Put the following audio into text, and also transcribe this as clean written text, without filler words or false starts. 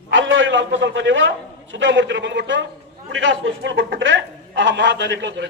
ಅಲ್ಲೋ ಇಲ್ಲ ಅಲ್ಪ ಸ್ವಲ್ಪ ನೀವು ಸುಧಾಮೂರ್ತಿ ಬಂದ್ಬಿಟ್ಟು ಹುಡುಗ ಸ್ಕೂಲ್ ಕೊಟ್ಬಿಟ್ರೆ ಆ ಮಹಾದಾನಿಗಳು.